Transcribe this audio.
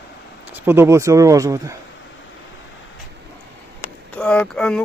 Сподобалося виважувати. Так, а ну.